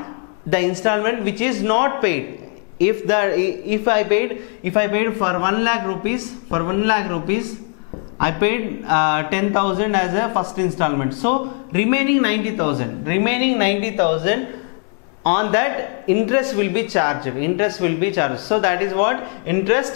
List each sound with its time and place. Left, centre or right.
0.5 s speech: centre